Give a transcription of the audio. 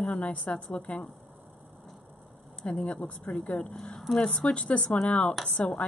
How nice that's looking. I think it looks pretty good. I'm going to switch this one out so I